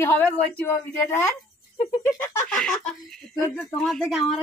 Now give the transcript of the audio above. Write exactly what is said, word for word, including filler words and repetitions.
হবে করছি ভিডিওটা? তোমার দেখে আমার।